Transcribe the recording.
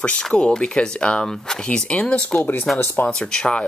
For school, because he's in the school, but he's not a sponsored child.